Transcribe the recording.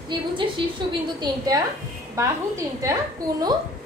ত্রিভুজের শীর্ষবিন্দু তিনটা, বাহু তিনটা, কোণ।